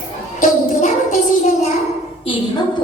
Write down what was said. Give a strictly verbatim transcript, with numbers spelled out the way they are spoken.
എന്തിനാ മുത്തശ്ശി ഇതെല്ലാം? ഇന്നും.